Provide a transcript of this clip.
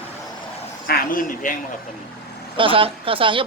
50,000นี่แพงบ่ครับตอนนี้ ค่าสร้าง